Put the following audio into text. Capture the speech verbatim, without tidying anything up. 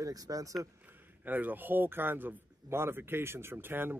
Inexpensive, and there's a whole kinds of modifications from tandem.